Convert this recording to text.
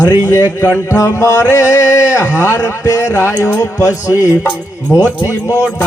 હરિયે કંઠ મારે હાર પહેરાયો પછી મોતી મોઢા.